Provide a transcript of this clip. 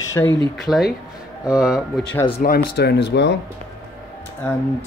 Shaly clay, which has limestone as well, and